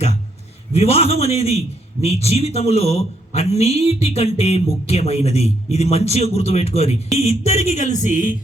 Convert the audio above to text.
వివాహం అనేది నీ జీవితములో అన్నిటికంటే ముఖ్యమైనది. ఇది మంచిగా గుర్తుపెట్టుకోరి. ఈ ఇద్దరికి కలిసి.